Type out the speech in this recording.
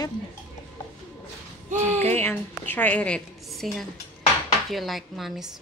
Okay, and try it. See if you like mommy's.